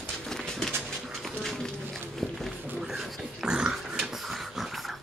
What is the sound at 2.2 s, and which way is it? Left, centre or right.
Run, centre.